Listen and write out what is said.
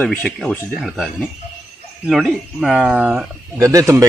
ವಿಷಯಕ್ಕೆ ಔಷಧಿ ಹೇಳ್ತಾ ಇದ್ದೀನಿ. ಇಲ್ಲಿ ನೋಡಿ, ಗದ್ದೆ ತುಂಬೆ.